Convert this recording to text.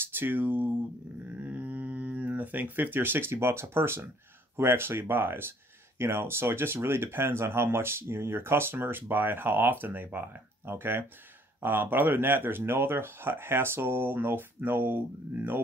To I think 50 or 60 bucks a person who actually buys, you know. So it just really depends on how much your customers buy and how often they buy. Okay. But other than that, there's no other hassle, no.